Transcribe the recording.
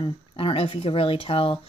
I don't know if you could really tell.